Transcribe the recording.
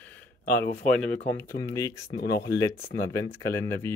Hallo Freunde, willkommen zum nächsten und auch letzten Adventskalender-Video.